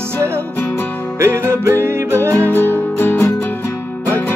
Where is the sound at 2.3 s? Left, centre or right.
Left.